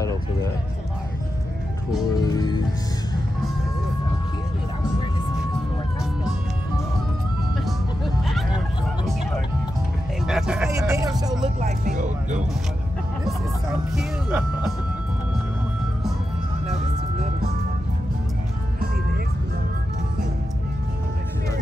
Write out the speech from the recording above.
Title to that. Toys. Hey, what you say? Damn show look like me. This is so cute. No, this too little. I need an extra large.